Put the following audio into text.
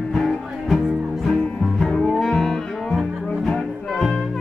(no speech)